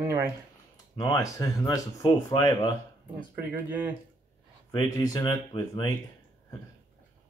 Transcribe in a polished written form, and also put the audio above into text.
Anyway. Nice, nice and full flavour. Yeah, it's pretty good, yeah. Veggies in it with meat.